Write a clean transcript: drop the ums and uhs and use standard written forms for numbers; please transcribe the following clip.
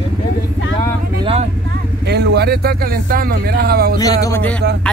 Mira, mira, en lugar de estar calentando, mira esa babosada cómo está.